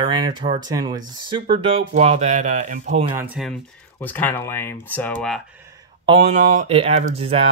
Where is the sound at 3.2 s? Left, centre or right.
Centre.